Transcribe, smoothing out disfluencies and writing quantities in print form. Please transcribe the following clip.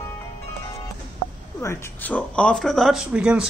Right, so after that we can